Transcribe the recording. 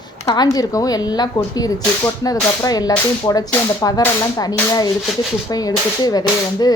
காஞ்சிருக்கவும் எல்லாம் கொட்டிருச்சு. கொட்டினதுக்கப்புறம் எல்லாத்தையும் புடச்சி அந்த பதரெல்லாம் தனியாக எடுத்துட்டு குப்பையும் எடுத்துட்டு விதையை வந்து.